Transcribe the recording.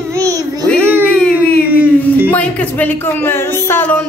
Oui oui oui. المهم كتبان لكم الصالون.